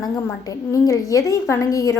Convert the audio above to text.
வணங்க மாட்டேன். நீங்கள் எதை வணங்குகிறோம்?